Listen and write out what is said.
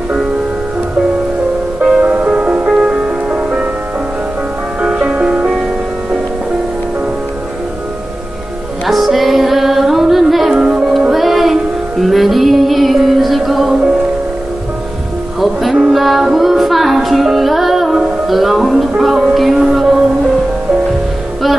I set out on a narrow way many years ago, hoping I would find true love along the broken road. But